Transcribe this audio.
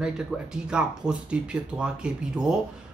United အတွက်အဓိက positive ဖြစ်သွားခဲ့ပြီးတော့